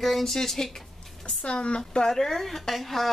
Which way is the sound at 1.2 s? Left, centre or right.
Left.